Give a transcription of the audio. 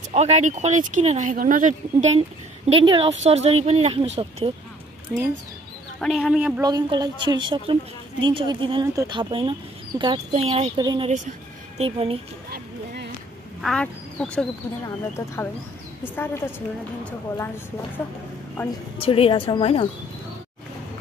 अगाडि कलेज किन राखेको, नत्र dental of surgery पनि राख्नु सक्थ्यो मिन्स। अनि हामी यहाँ ब्लगिङको लागि छिरिसक्छौँ, दिन्छ कि दिँदैन त्यो थाहा भएन। गार्ड त यहाँ राखेको रहेन रहेछ, त्यही पनि 8 पुग्छ कि पुग्दैन हामीलाई त थाहा भएन। बिस्तारै त छिर्न दिन्छ होला जस्तो लाग्छ। अनि छिरिरहेछौँ होइन।